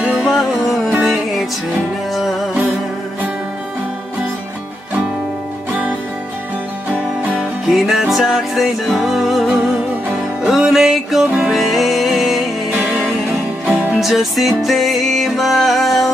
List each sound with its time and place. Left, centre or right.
0.0 s music: centre
5.7 s music: right
7.3 s music: centre
13.7 s music: centre